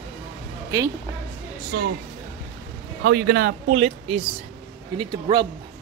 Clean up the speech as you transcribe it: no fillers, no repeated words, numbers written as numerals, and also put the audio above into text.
Okay, so how you're gonna pull it is you need to grab.